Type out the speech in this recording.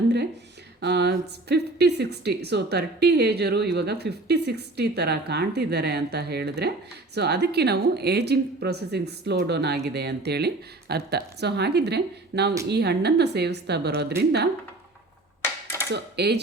ಅಂದರೆ 50-60, ಸೊ 30 ಏಜರು ಇವಾಗ 50-60 ಥರ ಕಾಣ್ತಿದ್ದಾರೆ ಅಂತ ಹೇಳಿದ್ರೆ, ಸೊ ಅದಕ್ಕೆ ನಾವು ageing processing slow down ಆಗಿದೆ ಅಂತೇಳಿ ಅರ್ಥ. ಸೊ ಹಾಗಿದ್ರೆ ನಾವು ಈ ಹಣ್ಣನ್ನು ಸೇವಿಸ್ತಾ ಬರೋದ್ರಿಂದ ಸೊ.